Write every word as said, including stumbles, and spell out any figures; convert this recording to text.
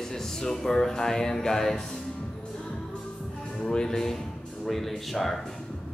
This is super high-end, guys. Really, really sharp.